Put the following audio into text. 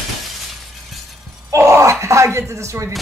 Oh, I get to destroy people.